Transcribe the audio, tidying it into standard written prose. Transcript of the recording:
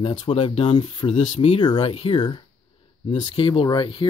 And that's what I've done for this meter right here. And this cable right here.